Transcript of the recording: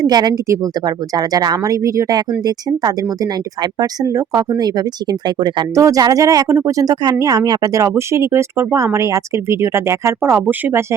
Guarantee দিয়ে বলতে পারবো, যারা যারা আমার এই ভিডিওটা এখন দেখছেন তাদের মধ্যে 95% লোক কখনো এইভাবে চিকেন ফ্রাই করে খাননি। তো যারা যারা এখনো পর্যন্ত খাননি, আমি আপনাদের অবশ্যই রিকোয়েস্ট করবো আমার এই আজকের ভিডিওটা দেখার পর অবশ্যই বাসায়।